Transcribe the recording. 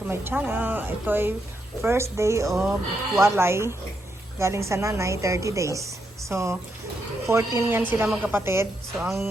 To my channel. Ito ay first day of walay galing sa nanay, 30 days. So, 14 yan sila magkapatid. So, ang